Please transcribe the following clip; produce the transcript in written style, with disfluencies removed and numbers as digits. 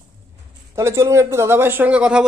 তাহলে চলুন একটু দাদাভাইয়ের সঙ্গে কথা।